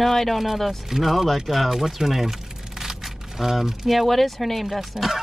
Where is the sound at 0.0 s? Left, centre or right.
Centre.